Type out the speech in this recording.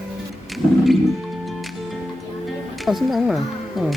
Senang lah.